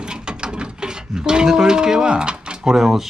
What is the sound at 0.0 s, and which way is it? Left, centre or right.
Speech, right.